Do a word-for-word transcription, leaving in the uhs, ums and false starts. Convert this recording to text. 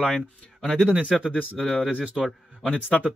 line, and I didn't insert this, uh, resistor, and it started.